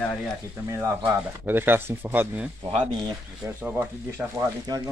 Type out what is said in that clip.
Areia aqui também lavada. Vai deixar assim forradinha, né? Forradinha. Eu só gosto de deixar forradinha, que é.